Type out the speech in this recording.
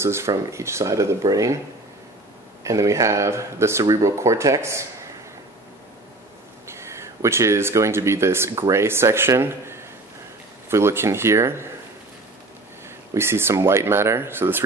This is from each side of the brain. And then we have the cerebral cortex, which is going to be this gray section. If we look in here, we see some white matter. So this